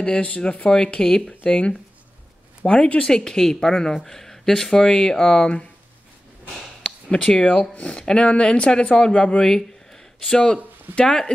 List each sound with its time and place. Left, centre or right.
0.0 s speech: left
7.2 s speech: centre
7.7 s speech: left